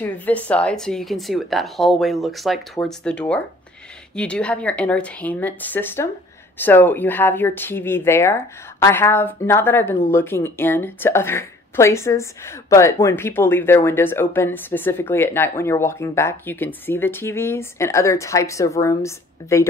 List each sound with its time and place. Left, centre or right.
0.0 s speech: centre